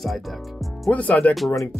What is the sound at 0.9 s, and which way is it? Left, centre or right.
Speech, left.